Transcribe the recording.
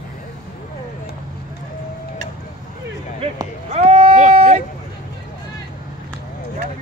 Right.